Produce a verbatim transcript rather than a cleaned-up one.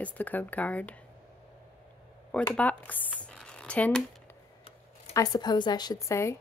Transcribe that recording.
Is the code card. Or the box. Tin, I suppose I should say.